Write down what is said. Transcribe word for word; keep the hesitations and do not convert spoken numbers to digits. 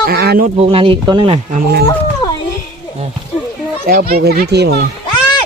อ่าอ่านุชปลูกนั่นอีกต้นนึงนะอ่าหมองนั่นนะ แอลปลูกไปที่ที่หมดนะ